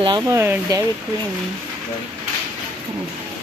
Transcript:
Flower, Dairy Cream.